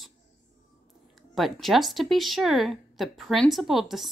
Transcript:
But just to be sure, the principal